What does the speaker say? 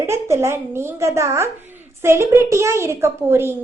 வருடத்துல நீங்க தான் செலிபிரிட்டியா இருக்க போறீங்க.